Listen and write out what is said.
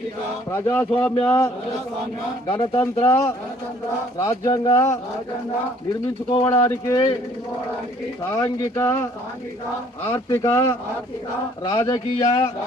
ప్రజాస్వామ్య గణతంత్ర రాజ్యాంగ నిర్మించుకోవడానికి సాంఘిక, ఆర్థిక, రాజకీయ.